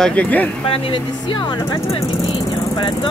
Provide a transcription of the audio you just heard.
¿Qué qué? Para mi bendición, los gastos de mi niño, para todo.